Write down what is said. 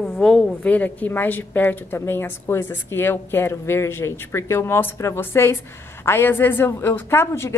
Vou ver aqui mais de perto também as coisas que eu quero ver, gente, porque eu mostro pra vocês, aí às vezes eu acabo de